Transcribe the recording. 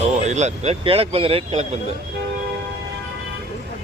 ಓ ಇಲ್ಲ, ರೇಟ್ ಕೇಳಕ್ಕೆ ಬಂದೆ, ರೇಟ್ ಕೇಳಕ್ಕೆ ಬಂದೆ.